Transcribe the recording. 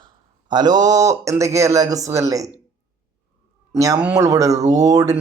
Hello, എന്തൊക്കെയാ, എല്ലാവർക്കും സുഖല്ലേ? നമ്മളിവിടെ റോഡിന്റെ.